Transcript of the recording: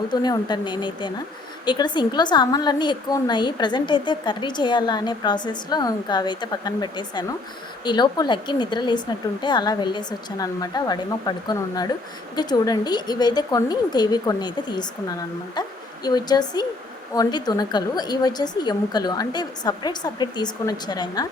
అవుతూనే ఉంటాను నేనైతేనా. ఇక్కడ సింక్లో సామాన్లన్నీ ఎక్కువ ఉన్నాయి. ప్రజెంట్ అయితే కర్రీ చేయాలా అనే ప్రాసెస్లో ఇంకా అవైతే పక్కన పెట్టేశాను. ఈలోపు లక్కీ నిద్ర లేసినట్టుంటే అలా వెళ్ళేసి వచ్చాను అనమాట. వాడేమో పడుకొని ఉన్నాడు. ఇంకా చూడండి, ఇవైతే కొన్ని, ఇంకా ఇవి కొన్ని అయితే తీసుకున్నాను అనమాట. ఇవి వచ్చేసి ఓన్లీ తునకలు, ఇవి వచ్చేసి ఎముకలు. అంటే సపరేట్ సపరేట్ తీసుకొని వచ్చారు ఆయన.